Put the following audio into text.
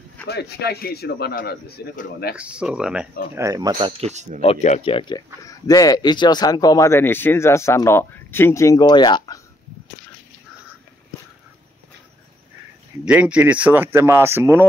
これ近い品種のバナナですよね、これもね。そうだね。はい、またケチの。オッケーオッケーオッケー。で、一応参考までに新山さんのキンキンゴーヤ。元気に育ってます。無農